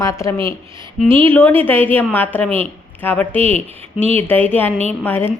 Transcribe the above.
మాత్రమే, నీలోని ధైర్యం మాత్రమే. కాబట్టి నీ ధైర్యాన్ని మరింత.